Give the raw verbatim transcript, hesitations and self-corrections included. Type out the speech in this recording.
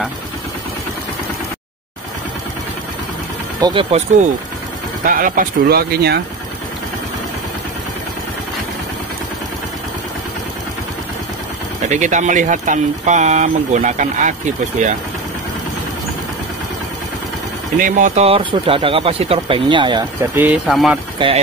Oke bosku, tak lepas dulu akinya. Jadi kita melihat tanpa menggunakan aki bosku ya. Ini motor sudah ada kapasitor banknya ya. Jadi sama kayak